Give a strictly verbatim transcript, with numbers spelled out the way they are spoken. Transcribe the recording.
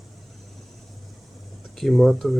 Такий матовий.